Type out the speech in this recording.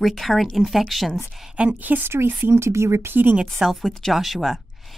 Recurrent infections, and history seemed to be repeating itself with Joshua.